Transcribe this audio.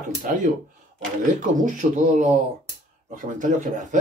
Al contrario, os agradezco mucho todos los comentarios que me hacéis.